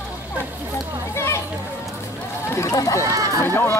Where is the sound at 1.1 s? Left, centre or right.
Left.